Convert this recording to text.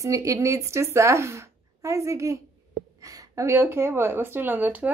It needs to serve. Hi, Ziggy. Are we okay? But we're still on the tour.